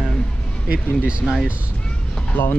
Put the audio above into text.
And eat in this nice lounge.